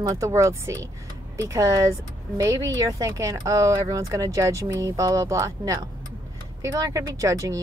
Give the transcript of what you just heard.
Let the world see. Because maybe you're thinking, oh, everyone's going to judge me, blah, blah, blah. No. People aren't going to be judging you.